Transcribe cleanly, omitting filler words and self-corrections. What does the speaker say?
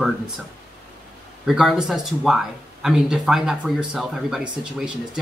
Burdensome. Regardless as to why. I mean, define that for yourself. Everybody's situation is